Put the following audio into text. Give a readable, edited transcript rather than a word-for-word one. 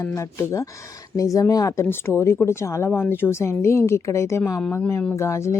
అన్నట్టుగా. నిజమే, అతని స్టోరీ కూడా చాలా బాగుంది, చూసేయండి. ఇంక ఇక్కడైతే మా అమ్మకి మేము గాజులు.